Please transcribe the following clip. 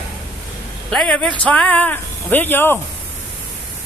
Lấy cái viết xóa, viết vô.